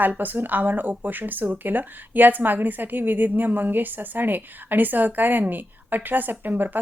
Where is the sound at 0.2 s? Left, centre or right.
Right.